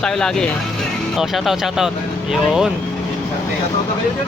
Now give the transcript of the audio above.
Tayo lagi eh. Oh, shout out, shout out. Yun.